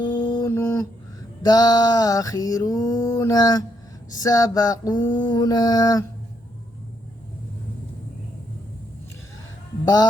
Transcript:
দাখিরুনা, সাবাকুনা। বা।